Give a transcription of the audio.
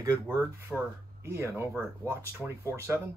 A good word for Ian over at Watch 24/7.